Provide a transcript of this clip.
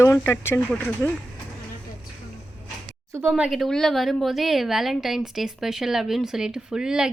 Don't டச்சுன்னு போட்டிருக்கு. Super market உள்ளே வரும்போதே Valentine's day special அப்படின்னு சொல்லிட்டு ஃபுல்லாக.